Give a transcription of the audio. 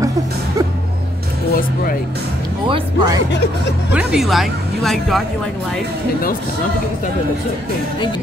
Or Sprite. Or Sprite. Whatever you like. You like dark, you like light. And don't forget to stop at the cupcake.